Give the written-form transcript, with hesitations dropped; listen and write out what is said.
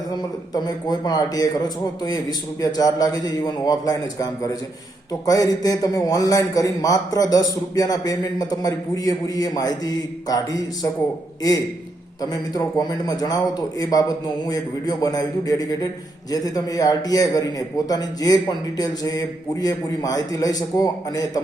તમે કોઈ પણ આરટીઆઈ કરો છો તો એ 20 રૂપિયા ચાર્જ લાગે છે, ઇવન ઓફલાઈન જ કામ કરે છે. તો કઈ રીતે તમે ઓનલાઈન કરીને માત્ર 10 રૂપિયાના પેમેન્ટમાં તમારી પૂરીએ પૂરી એ માહિતી કાઢી શકો એ તમે મિત્રો કોમેન્ટમાં જણાવો. તો એ બાબતનો હું એક વિડીયો બનાવ્યું હતું ડેડિકેટેડ, જેથી તમે એ આરટીઆઈ કરીને પોતાની જે પણ ડિટેલ છે એ પૂરીએ પૂરી માહિતી લઈ શકો અને.